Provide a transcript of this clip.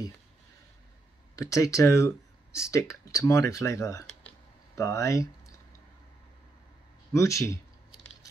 Potato stick tomato flavor by Mucci.